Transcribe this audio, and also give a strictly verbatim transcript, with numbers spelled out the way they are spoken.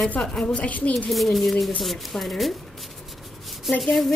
I thought I was actually intending on using this on my planner. Like, they're